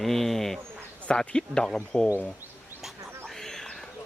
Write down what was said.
นี่สาธิตดอกลำโพง